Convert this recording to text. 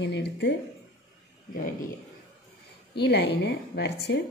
ഇങ്ങനെ എടുത്ത് ജോയിൻ ചെയ്യുക. ഈ ലൈന് വരച്ച്.